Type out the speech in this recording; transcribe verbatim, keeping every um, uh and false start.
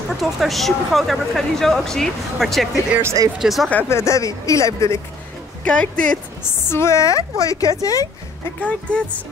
Super tof, daar super groot daar, maar dat gaan jullie zo ook zien. Maar check dit eerst eventjes. Wacht even, Debbie. Eli bedoel ik. Kijk dit. Swag, mooie ketting. En kijk dit.